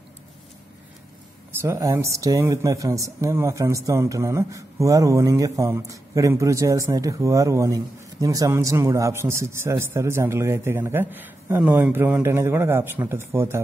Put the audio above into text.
So I'm staying with my friends, నేను మా ఫ్రెండ్స్తో ఉంటున్నాను. Who are owning a farm. ఇక్కడ ఇంప్రూవ్ చేయాల్సింది who are owning. దీనికి సంబంధించిన మూడు ఆప్షన్స్ ఇస్తారు జనరల్గా అయితే కనుక. నో ఇంప్రూవ్మెంట్ అనేది కూడా ఒక ఆప్షన్ ఉంటుంది, ఫోర్త్.